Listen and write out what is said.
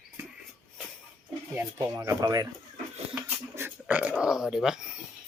Yan po mga kapower. Oh, di ba?